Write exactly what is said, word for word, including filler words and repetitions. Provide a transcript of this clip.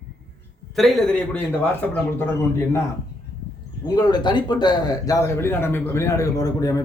திரையில் தெரியக்கூடிய இந்த வாட்ஸ்அப் நம்பருக்கு தொடர்பு கொண்டீங்கன்னா உங்களுடைய தனிப்பட்ட ஜாதக வெளிநாடு அமைப்பு, வெளிநாடுகள் போகக்கூடிய அமைப்பு.